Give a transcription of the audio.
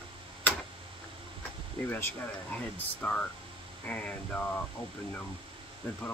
Maybe I should get a head start and open them, then put